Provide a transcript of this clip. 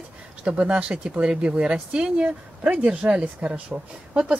Чтобы наши теплолюбивые растения продержались хорошо. Вот.